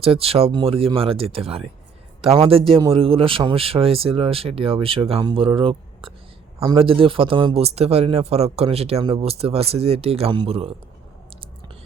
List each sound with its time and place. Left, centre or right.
0.0 s speech: right